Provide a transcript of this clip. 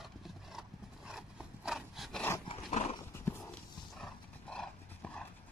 (no speech)